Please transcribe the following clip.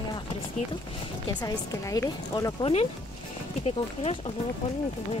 Fresquito. Ya sabéis que el aire o lo ponen y te congelas o no lo ponen y te mueres.